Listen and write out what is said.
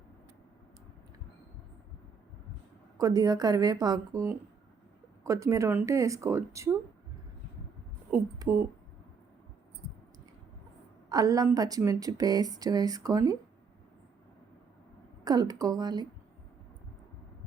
కొద్దిగా కరివేపాకు, కొత్తిమీర ఉంటే వేసుకోవచ్చు, ఉప్పు, అల్లం పచ్చిమిర్చి పేస్ట్ వేసుకొని కలుపుకోవాలి.